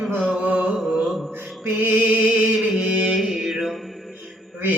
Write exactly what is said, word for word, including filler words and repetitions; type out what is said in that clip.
പീലീഴും.